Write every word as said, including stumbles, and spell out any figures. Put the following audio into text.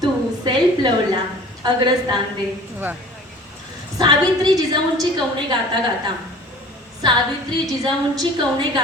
तू self लवला अग्रस्थान दे. वा. सावित्री जिजाऊंची कवणे गाता गाता, सावित्री जिजाऊंची कवणे.